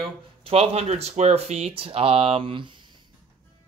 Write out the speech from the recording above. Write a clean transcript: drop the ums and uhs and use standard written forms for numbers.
1,200 square feet.